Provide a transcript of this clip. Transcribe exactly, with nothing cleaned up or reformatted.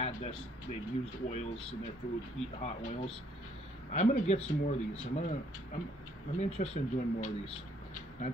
Had this, they've used oils in their food, heat hot oils. I'm gonna get some more of these. I'm gonna, I'm, I'm interested in doing more of these. Not